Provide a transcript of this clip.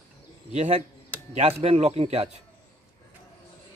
ये है gas van locking catch.